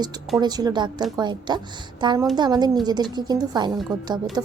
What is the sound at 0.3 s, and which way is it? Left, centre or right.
A woman's voice, centre.